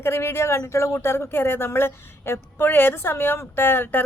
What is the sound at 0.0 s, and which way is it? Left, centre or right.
Speech, left.